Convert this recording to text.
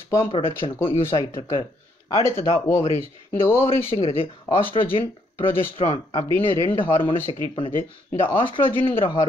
Sperm ப்ரொடக்ஷனுக்கும் use ஆகிட்டு இருக்கு. அடுத்ததாக ஓவரிஸ். இந்த ஓவரிஸுங்கிறது ஆஸ்ட்ரோஜின், ப்ரொஜெஸ்ட்ரான் அப்படின்னு ரெண்டு ஹார்மோனை செக்ரீட் பண்ணுது. இந்த ஆஸ்ட்ரோஜின்ங்கிற